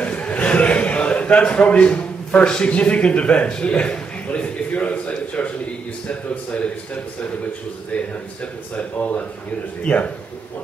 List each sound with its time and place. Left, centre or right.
0.0 s a man's voice: left
9.8 s speech: left